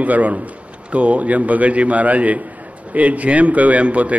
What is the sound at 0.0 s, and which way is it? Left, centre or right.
A man's voice, right.